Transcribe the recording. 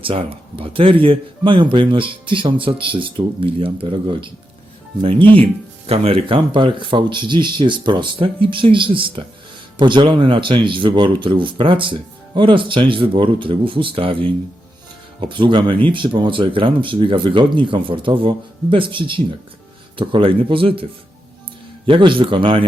Cala. Baterie mają pojemność 1300 mAh. Menu kamery Campark V30 jest proste i przejrzyste, podzielone na część wyboru trybów pracy oraz część wyboru trybów ustawień. Obsługa menu przy pomocy ekranu przebiega wygodnie i komfortowo, bez przycinek. To kolejny pozytyw. Jakość wykonania.